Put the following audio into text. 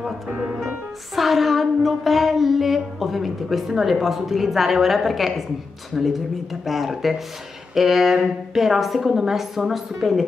Trovato loro. Saranno belle! Ovviamente queste non le posso utilizzare ora perché sono leggermente aperte, però secondo me sono stupende.